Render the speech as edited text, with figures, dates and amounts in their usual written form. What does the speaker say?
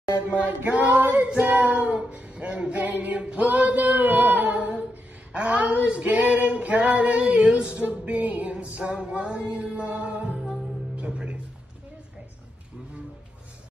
Let my guard down, and then you pulled the rug. I was getting kinda used to being someone you love. So pretty. It is a great song. Mm-hmm.